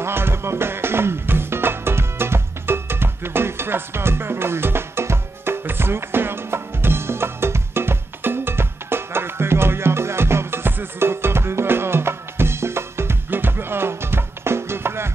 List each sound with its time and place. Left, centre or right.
0.0 s music: right